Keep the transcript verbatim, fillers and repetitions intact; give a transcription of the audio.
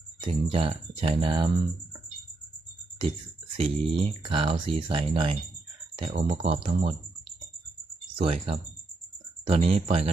ถึงจะใช้น้ำ ติดสีขาวสีใสหน่อย แต่องค์ประกอบทั้งหมด สวยครับ ตอนนี้ปล่อย